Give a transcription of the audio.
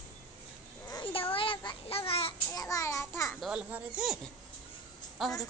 दवा लगा रहा था। दवा लगा रहे थे? और।